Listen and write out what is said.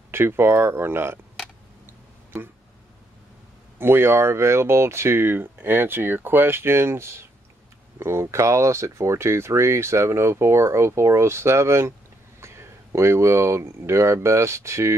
Too far or not. We are available to answer your questions. Call us at 423-704-0407. We will do our best to